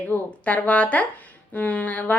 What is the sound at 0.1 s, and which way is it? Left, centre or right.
A woman's voice, left.